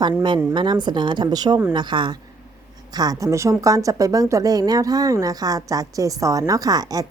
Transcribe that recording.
ฝันแม่นมานำเสนอท่านผู้ชมนะคะ ค่ะท่านผู้ชมก่อนจะไปเบิ่งตัวเลขแนวทางนะคะ จากเจสอนเนาะค่ะแอด